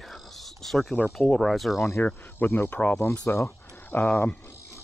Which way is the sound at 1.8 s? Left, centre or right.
Left.